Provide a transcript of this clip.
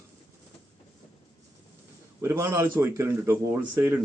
ഒരുപാട് ആൾ ചോദിക്കലുണ്ട് കേട്ടോ, ഹോൾസെയിൽ.